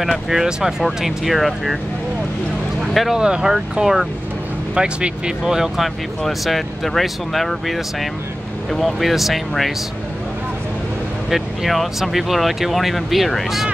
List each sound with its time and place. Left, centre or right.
0.0 s speech: centre
2.9 s speech: centre
3.2 s speech: centre
11.2 s speech: centre